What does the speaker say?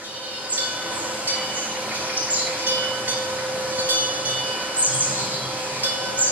(no speech)